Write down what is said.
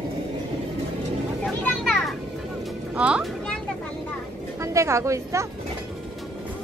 저기 간다. 어? 저기 한대 간다. 한 대 가고 있어?